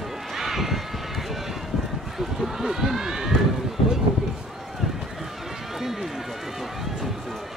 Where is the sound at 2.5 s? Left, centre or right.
Centre.